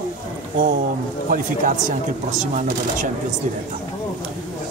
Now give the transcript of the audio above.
O qualificarsi anche il prossimo anno per la Champions diretta?